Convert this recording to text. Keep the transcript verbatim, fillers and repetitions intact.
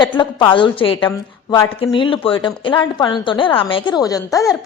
చెట్లకు పాదులు చేయటం, వాటికి నీళ్లు పోయటం, ఇలాంటి పనులతోనే రామయ్యకి రోజంతా.